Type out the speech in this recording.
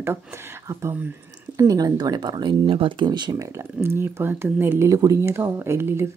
കേട്ടോ. അപ്പം നിങ്ങളെന്ത് വേണേൽ പറഞ്ഞോളൂ, എന്നെ ബാധിക്കുന്ന വിഷയമേ അല്ല. ഇനിയിപ്പോൾ തിന്ന് എല്ലിൽ കുടുങ്ങിയതോ എല്ലിൽ.